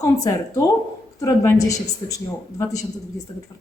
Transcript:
Koncertu, który odbędzie się w styczniu 2024.